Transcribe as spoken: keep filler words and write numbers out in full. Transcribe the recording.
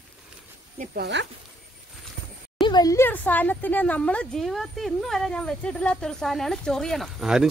ഇനി പോകാം. ഈ വലിയൊരു സാധനത്തിനെ നമ്മൾ ജീവിതത്തിൽ ഇന്ന് വരെ ഞാൻ വെച്ചിട്ടില്ലാത്തൊരു സാധനമാണ് ചൊറിയണം. ആരും.